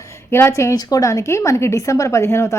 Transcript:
ఇలా చేయించుకోవడానికి మనకి డిసెంబర్ 15వ.